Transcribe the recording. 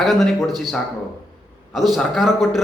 ನನಗೆ ಕೊಡಿಸಿ ಸಾಕು. ಅದು ಸರ್ಕಾರ ಕೊಟ್ಟಿರೋ.